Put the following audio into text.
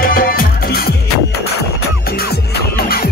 (no speech)